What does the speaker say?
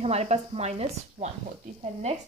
हमारे पास -1 होती है। नेक्स्ट।